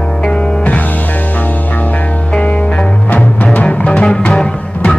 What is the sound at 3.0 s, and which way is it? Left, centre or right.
Music, left.